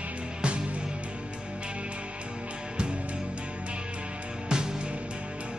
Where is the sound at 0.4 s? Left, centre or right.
Right.